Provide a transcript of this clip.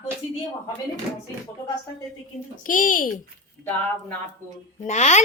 কচি দিয়ে হবে না সেই ছোট গাছটাতে কিন্তু কি? ডাব নারকোল। না।